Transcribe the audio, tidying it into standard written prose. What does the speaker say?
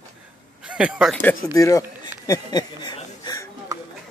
¿Para qué se tiró?